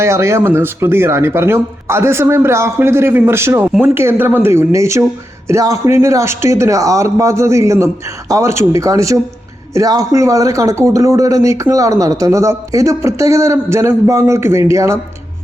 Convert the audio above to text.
അറിയാമെന്ന് സ്മൃതി ഇറാനി പറഞ്ഞു. അതേസമയം രാഹുലിനെതിരെ വിമർശനവും മുൻ കേന്ദ്രമന്ത്രി ഉന്നയിച്ചു. രാഹുലിന്റെ രാഷ്ട്രീയത്തിന് ആത്മാർത്ഥതയില്ലെന്നും അവർ ചൂണ്ടിക്കാണിച്ചു. രാഹുൽ വളരെ കണക്കുകൂട്ടലോടെ നീക്കങ്ങളാണ് നടത്തുന്നത്. ഇത് പ്രത്യേകതരം ജനവിഭാഗങ്ങൾക്ക് വേണ്ടിയാണ്.